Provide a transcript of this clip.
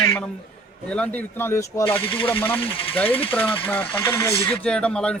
మనం ఎలాంటి విత్తనాలు వేసుకోవాలి, అది ఇది కూడా మనం డైలీ పంటల మీద విజిట్ చేయడం, అలాగే.